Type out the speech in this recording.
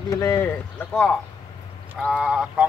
รีเลย์แล้วก็ กล่อง